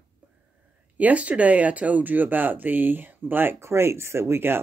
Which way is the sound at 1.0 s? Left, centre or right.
Right.